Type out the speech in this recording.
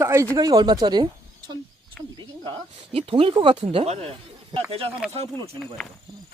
사이즈가 이거 얼마짜리? 1200인가? 이게 동일 것 같은데? 맞아요. 대자 사면 상품을 주는 거예요.